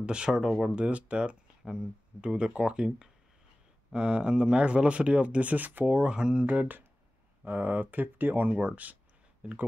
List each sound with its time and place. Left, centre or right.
0.0 s speech: centre
0.7 s speech: right
6.1 s speech: centre
6.4 s speech: right